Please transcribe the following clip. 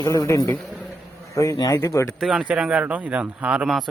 ഇവിടെ ഉണ്ട്. അപ്പോൾ ഞാൻ ഇത് എടുത്ത് കാണിച്ചു തരാൻ കാരണം ഇതാണ്. 6 മാസം.